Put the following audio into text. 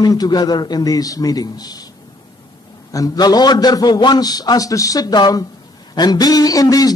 Together in these meetings. And the Lord therefore wants us to sit down and be in these